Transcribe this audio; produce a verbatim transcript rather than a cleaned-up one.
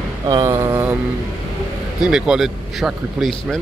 Um, I think they call it track replacement.